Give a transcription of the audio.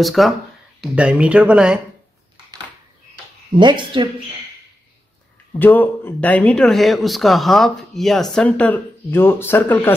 उसका डायमीटर बनाएं। Next step, जो डायमीटर है उसका हाफ या सेंटर, जो सर्कल का।